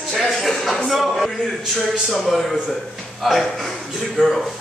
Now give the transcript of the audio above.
No, we need to trick somebody with it. Like, get a girl.